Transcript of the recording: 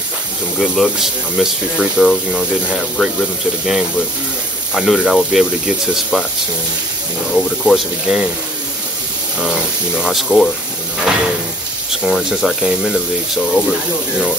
Some good looks. I missed a few free throws, didn't have great rhythm to the game, but I knew that I would be able to get to spots, and over the course of the game, I score. I've been scoring since I came in the league. So over,